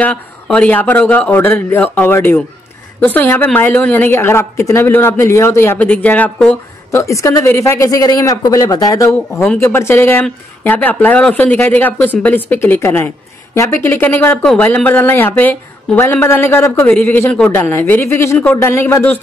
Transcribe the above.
और यहाँ पर होगा order over due. दोस्तों यहाँ पे my loan यानी कि अगर आप कितना भी लोन आपने लिया हो तो यहाँ पे दिख जाएगा आपको। तो इसके अंदर वेरीफाई कैसे करेंगे मैं आपको पहले बताया था। वो होम के ऊपर चले गए हम, यहाँ पे अप्लाई वाला ऑप्शन दिखाई देगा आपको, सिंपल इस पर क्लिक करना है। यहाँ पे क्लिक करने के बाद आपको मोबाइल नंबर डालना है। यहाँ पे मोबाइल नंबर डालने के बाद आपको वेरिफिकेशन कोड डालना है। वेरिफिकेशन कोड डालने के बाद दोस्तों।